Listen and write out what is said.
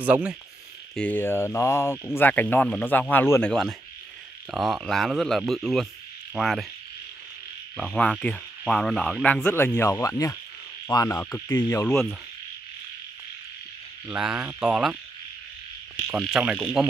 Giống ấy thì nó cũng ra cành non và nó ra hoa luôn này các bạn này. Đó, lá nó rất là bự luôn. Hoa đây. Và hoa kia, hoa nó nở đang rất là nhiều các bạn nhé. Hoa nở cực kỳ nhiều luôn rồi. Lá to lắm. Còn trong này cũng có.